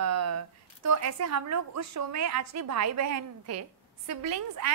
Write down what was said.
तो ऐसे हम लोग उस शो में एक्चुअली भाई बहन थे, सिबलिंग्स।